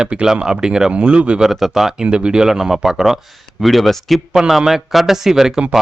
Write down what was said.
விண்ணப்பிக்கலாம் அப்படிங்கிற முழு விவரத்தை தான் இந்த வீடியோவில் நம்ம பார்க்குறோம். வீடியோவை ஸ்கிப் பண்ணாமல் கடைசி வரைக்கும்.